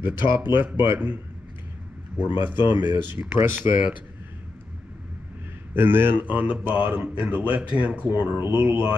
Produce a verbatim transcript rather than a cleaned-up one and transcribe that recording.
The top left button, where my thumb is, you press that, and then on the bottom in the left-hand corner, a little light.